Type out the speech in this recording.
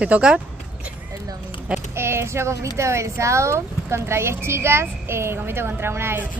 ¿Te toca? El domingo. Yo compito el sábado contra 10 chicas, compito contra una del